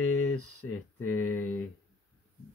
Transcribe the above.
Este,